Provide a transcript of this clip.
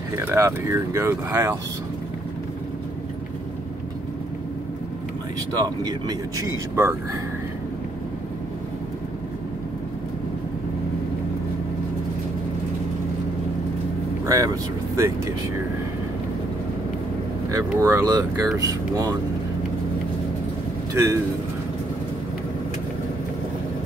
Head out of here and go to the house. I may stop and get me a cheeseburger. Rabbits are thick this year. Everywhere I look, there's 1, 2,